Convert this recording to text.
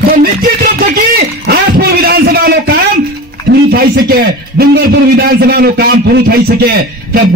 તો નિશ્ચિત રૂપ થકી આસપુર વિધાનસભાનું કામ પૂરું થઈ શકે, ડુંગરપુર વિધાનસભાનું કામ પૂરું થઈ શકે. કે.